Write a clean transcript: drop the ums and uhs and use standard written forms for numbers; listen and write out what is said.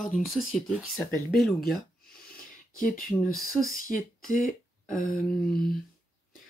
D'une société qui s'appelle Beluga, qui est une société.